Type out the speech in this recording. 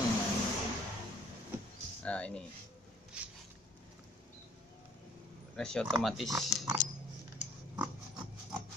Nah, ini resi otomatis.